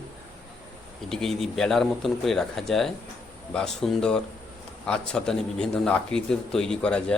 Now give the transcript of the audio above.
এটিকে যদি বেড়ার মতন করে রাখা যায় বা সুন্দর আচ্ছাদনে বিভিন্ন ধরনের আকৃতি তৈরি করা যায়।